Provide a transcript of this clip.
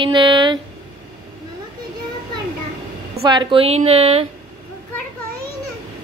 Q for queen.